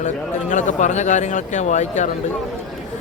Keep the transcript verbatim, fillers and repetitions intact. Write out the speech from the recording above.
നിങ്ങളൊക്കെ പറഞ്ഞ കാര്യങ്ങളൊക്കെ ഞാൻ വായിക്കാറുണ്ട്.